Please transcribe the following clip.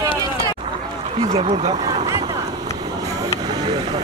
Biz de burada.